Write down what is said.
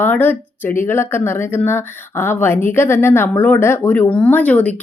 ചെടികളൊക്കെ നിറഞ്ഞിരിക്കുന്ന ആ വനിക തന്നെ നമ്മളോട് ഒരു ഉമ്മ ചോദിക്കും.